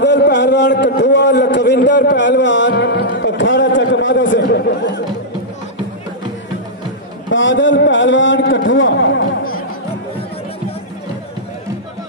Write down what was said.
बादल पहलवान कठुआ, लखविंदर पहलवान अखाड़ा चक माधव सिंह। बादल पहलवान कठुआ।